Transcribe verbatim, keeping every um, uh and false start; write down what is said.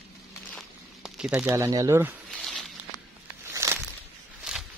Kita jalan ya, Lur.